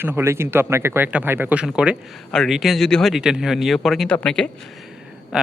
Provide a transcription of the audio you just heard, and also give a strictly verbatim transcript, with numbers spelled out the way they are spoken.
হলেই কিন্তু আপনাকে কয়েকটা ভাইবা কোশ্চেন করে, আর রিটেন যদি হয়, রিটেন নিয়ে পরে কিন্তু আপনাকে।